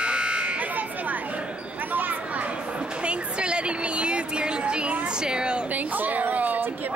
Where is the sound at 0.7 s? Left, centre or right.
Right.